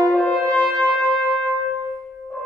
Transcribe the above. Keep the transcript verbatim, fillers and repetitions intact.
(no speech)